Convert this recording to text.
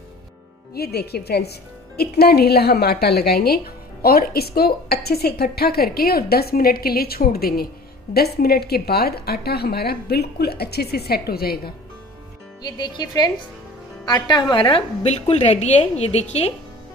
ये देखिए फ्रेंड्स, इतना ढीला हम आटा लगाएंगे और इसको अच्छे से इकट्ठा करके और 10 मिनट के लिए छोड़ देंगे। 10 मिनट के बाद आटा हमारा बिल्कुल अच्छे से सेट हो जाएगा। ये देखिए फ्रेंड्स, आटा हमारा बिल्कुल रेडी है। ये देखिए।